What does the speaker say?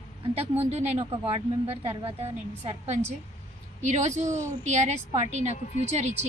అంతకుముందు నేను ఒక వార్డ్ మెంబర్, తర్వాత నేను సర్పంచ్. ఈరోజు టీఆర్ఎస్ పార్టీ నాకు ఫ్యూచర్ ఇచ్చి.